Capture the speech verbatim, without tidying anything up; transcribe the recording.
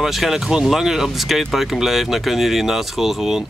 Waarschijnlijk gewoon langer op de skateparken blijven, dan kunnen jullie na school gewoon.